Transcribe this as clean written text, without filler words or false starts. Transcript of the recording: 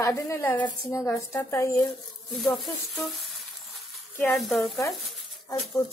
গার্ডেনে লাগাচ্ছি না গাছটা, তাই এর যথেষ্ট কেয়ার দরকার। আর।